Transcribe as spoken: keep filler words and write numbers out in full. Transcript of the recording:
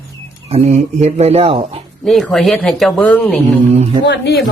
อันนี้เฮ็ดไว้แล้ว นี่ข่อยเฮ็ดให้เจ้าเบิ้งนี่ อืมเฮ็ด งวดนี้